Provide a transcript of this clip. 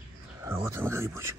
А вот он грибочек.